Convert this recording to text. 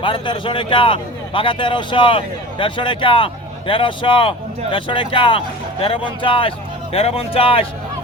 1200-1300 টাকা, পাকা 1300, 150 টাকা, 1300, 150 টাকা, 1350, 1350।